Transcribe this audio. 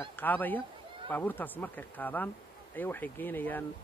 Qaadaya baabuurtaasi markay qaadaan ayaa waxay geynayaan.